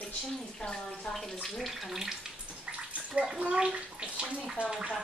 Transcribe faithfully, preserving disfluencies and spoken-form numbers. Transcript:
The chimney fell on top of his roof, honey. What, Mom? The chimney fell on top.